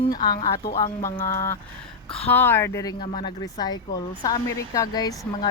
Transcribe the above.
Ang ato ang mga car diri nga mga nag-recycle sa Amerika, guys, mga.